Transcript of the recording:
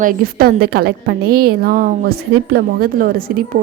கிஃப்ட்டை வந்து கலெக்ட் பண்ணி எல்லாம் அவங்க சிரிப்பில் முகத்தில் ஒரு சிரிப்பு.